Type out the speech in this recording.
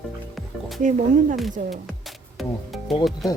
먹고. 예, 먹는다면서요. 어, 먹어도 돼.